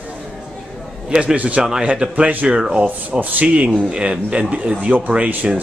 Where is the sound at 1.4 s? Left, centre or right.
Right.